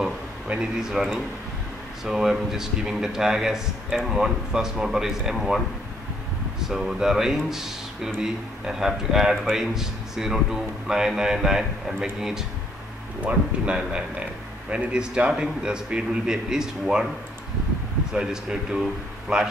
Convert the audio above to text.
When it is running, so I'm just giving the tag as M1. First motor is M1. So the range will be, I have to add range 0 to 999. I'm making it 1 to 999. When it is starting, the speed will be at least 1. So I just need to flash.